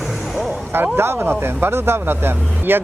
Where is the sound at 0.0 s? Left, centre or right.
Centre.